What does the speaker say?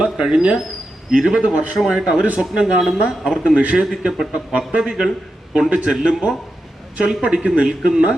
കഴിഞ്ഞ 20 വർഷമായിട്ട് അവർ സ്വപ്നം കാണുന്ന, അവർക്ക് നിഷേധിക്കപ്പെട്ട പദ്ധതികൾ കൊണ്ട് ചെല്ലുമ്പോൾ ചൊൽപ്പടിക്ക് നിൽക്കുന്ന.